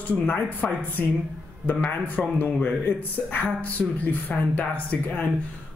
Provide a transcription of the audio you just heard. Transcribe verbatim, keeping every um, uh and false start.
To night fight scene, The Man from Nowhere. It's absolutely fantastic, and